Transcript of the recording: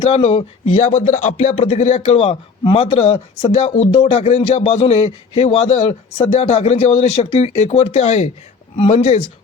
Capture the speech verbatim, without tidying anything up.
मित्रांनो, याबद्दल आपल्या प्रतिक्रिया कळवा. मात्र सध्या उद्धव ठाकरेंच्या बाजूने हे वादळ सध्या ठाकरेंच्या बाजूने शक्ती एकवटते आहे, म्हणजेच.